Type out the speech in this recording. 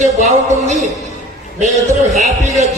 బాగుంటుంది, మేమిద్దరం హ్యాపీగా.